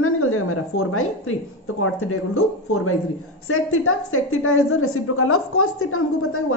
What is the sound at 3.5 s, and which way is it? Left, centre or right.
A woman's voice, left.